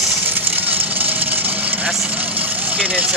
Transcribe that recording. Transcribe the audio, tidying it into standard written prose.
That's getting into